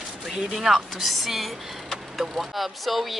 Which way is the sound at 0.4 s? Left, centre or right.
Centre.